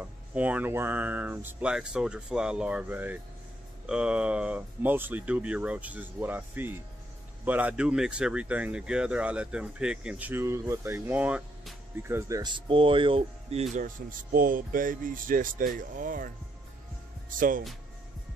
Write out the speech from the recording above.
Hornworms, black soldier fly larvae, mostly dubia roaches is what I feed. But I do mix everything together. I let them pick and choose what they want because they're spoiled. These are some spoiled babies. Yes, they are. So